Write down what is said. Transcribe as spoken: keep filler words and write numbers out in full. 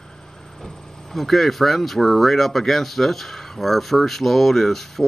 Okay, friends, we're right up against it. Our first load is four.